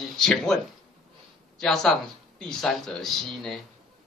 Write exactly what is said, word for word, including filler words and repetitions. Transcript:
请问，加上第三者 C 呢？